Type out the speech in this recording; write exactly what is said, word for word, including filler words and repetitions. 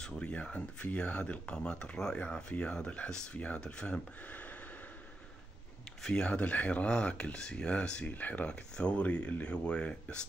سوريا فيها هذه القامات الرائعة، فيها هذا الحس، فيها هذا الفهم، فيها هذا الحراك السياسي، الحراك الثوري اللي هو.